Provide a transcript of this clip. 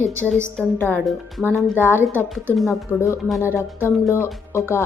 హెచ్చరిస్తుంటాడు. మనం దారి తప్పుతున్నప్పుడు మన రక్తంలో ఒక